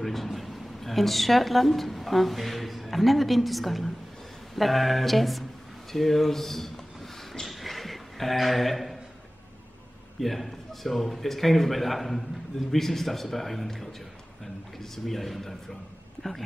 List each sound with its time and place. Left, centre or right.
0.0 s speech: centre
7.4 s a sound: centre
10.2 s a man's voice: centre